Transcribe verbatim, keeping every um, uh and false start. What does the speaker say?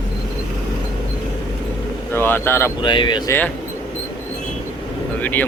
તો આ તારાપુર હાઈવે છે. વિડીયો.